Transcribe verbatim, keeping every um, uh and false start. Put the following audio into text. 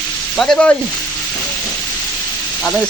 Bakit boy? Atong.